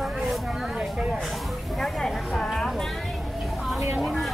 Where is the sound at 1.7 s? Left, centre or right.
Centre.